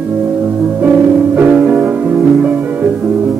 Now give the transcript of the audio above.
(no speech)